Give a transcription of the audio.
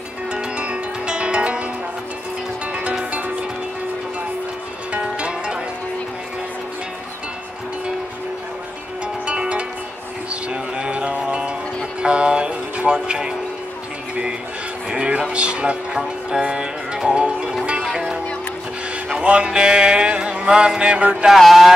He still laid on the couch watching TV. Ate and slept drunk there all the weekend. And one day my neighbor died.